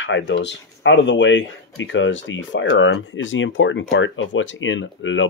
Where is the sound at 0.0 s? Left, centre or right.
Left.